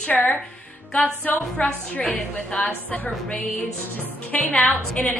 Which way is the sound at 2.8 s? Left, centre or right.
Left.